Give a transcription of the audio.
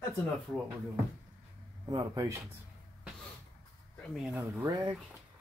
That's enough for what we're doing. I'm out of patience. Grab me another rag.